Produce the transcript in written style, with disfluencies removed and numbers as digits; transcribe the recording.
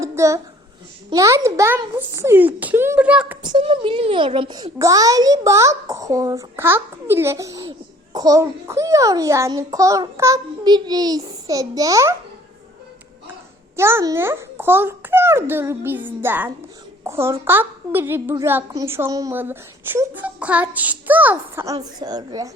Yani ben bu suyu kim bıraktığını bilmiyorum. Galiba korkak bile korkuyor yani. Korkak biri ise de yani korkuyordur bizden. Korkak biri bırakmış olmalı. Çünkü kaçtı asansöre.